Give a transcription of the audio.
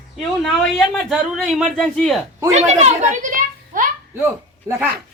એવું ના હોય યાર, મારે જરૂર ઇમરજન્સી હે. હું ઇમરજન્સી? કરી તું લે, હા? જો લખા.